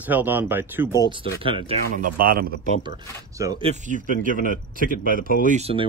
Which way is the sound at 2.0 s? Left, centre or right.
Right.